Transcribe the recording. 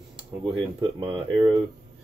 I'll go ahead and put my arrow.